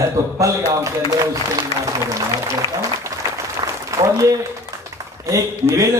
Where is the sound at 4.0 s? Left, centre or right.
Right.